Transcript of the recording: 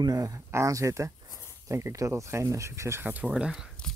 Aanzitten, denk ik dat dat geen succes gaat worden.